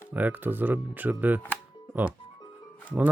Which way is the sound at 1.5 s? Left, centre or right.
Right.